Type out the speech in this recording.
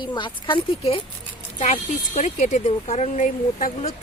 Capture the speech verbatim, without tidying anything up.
এই মাঝখান থেকে চার পিস করে কেটে দেবো, কারণ এই মোতাগুলো।